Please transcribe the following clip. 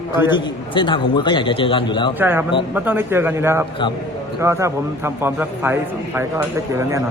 คือที่เส้นทางของมวยก็อยากจะเจอกันอยู่แล้ว ใช่ครับมันต้องได้เจอกันอยู่แล้วครับ ครับ ก็ถ้าผมทำฟอร์มสักไฟต์สองไฟต์ก็ได้เจอกันแน่นอน